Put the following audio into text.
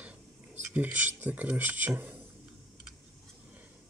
Збільшити краще.